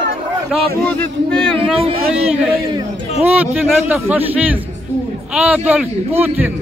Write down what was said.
Да будет мир на Украине! Путин — это фашизм! Адольф Путин!